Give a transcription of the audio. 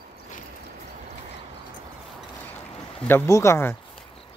डब्बू कहाँ है?